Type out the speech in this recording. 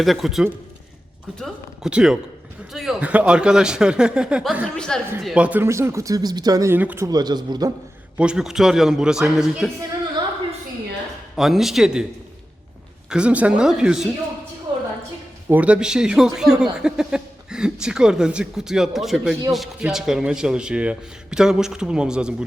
Nerede kutu? Kutu? Kutu yok. Kutu yok. Arkadaşlar Batırmışlar kutuyu. Batırmışlar kutuyu, biz bir tane yeni kutu bulacağız buradan. Boş bir kutu arayalım burası seninle birlikte. Anne sen onu ne yapıyorsun ya? Anniş kedi. Kızım sen ne yapıyorsun? Orada bir şey yok. Çık oradan çık. Orada bir şey yok yok. Çık oradan. Çık oradan çık, kutuyu attık çöpe Orada bir şey yok, gitmiş, kutuyu kutuyu çıkarmaya çalışıyor ya. Bir tane boş kutu bulmamız lazım.